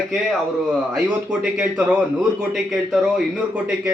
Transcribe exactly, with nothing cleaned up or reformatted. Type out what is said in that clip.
ಅವರು ಐವತ್ತು ಕೋಟಿ ಕೇಳ್ತಾರೋ, ನೂರು ಕೋಟಿ ಕೇಳ್ತಾರೋ, ಇನ್ನೂರು ಕೋಟಿ.